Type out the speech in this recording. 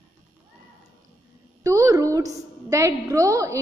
Two roots that grow